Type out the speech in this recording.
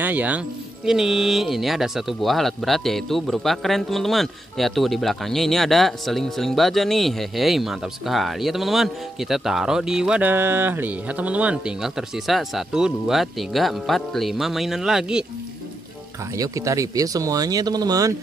Yang ini ada satu buah alat berat yaitu berupa kren teman-teman. Lihat tuh di belakangnya ini ada seling-seling baja nih. Hehe, mantap sekali ya teman-teman. Kita taruh di wadah. Lihat teman-teman, tinggal tersisa 1, 2, 3, 4, 5 mainan lagi. Ayo kita review semuanya teman-teman.